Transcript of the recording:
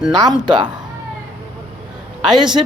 নামটা আইএসএফ।